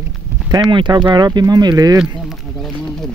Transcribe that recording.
Tem muito algaroba e mameleiro.